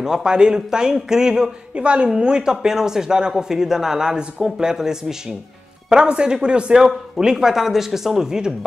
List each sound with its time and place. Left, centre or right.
0.0 s speech: centre
1.8 s a woman's voice: right